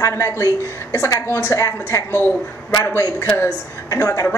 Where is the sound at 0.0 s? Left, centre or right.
Left.